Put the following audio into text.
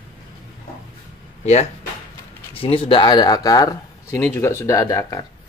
Ya. Di sini sudah ada akar, sini juga sudah ada akar.